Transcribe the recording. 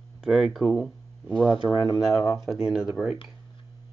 Very cool. We'll have to random that off at the end of the break.